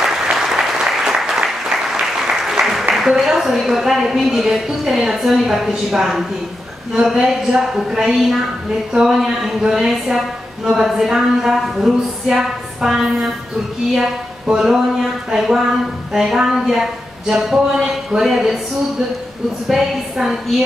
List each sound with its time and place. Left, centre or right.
0.0 s applause: centre
6.9 s speech: centre
19.7 s speech: centre